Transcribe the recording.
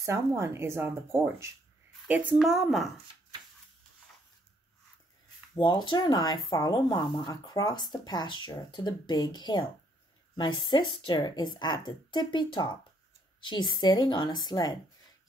Someone is on the porch. It's Mama. Walter and I follow Mama across the pasture to the big hill. My sister is at the tippy top. She's sitting on a sled.